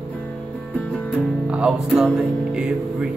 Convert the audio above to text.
I was loving every